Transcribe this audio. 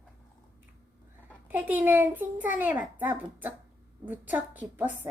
테디는 칭찬을 받자 무척, 무척 기뻤어요.